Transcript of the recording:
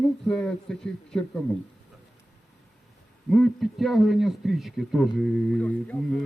Це черканув. Ну і підтягування стрічки теж.